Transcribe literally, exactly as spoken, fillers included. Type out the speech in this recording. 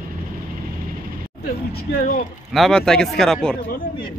Uchga yo'q. Navbatdagi скоропорт.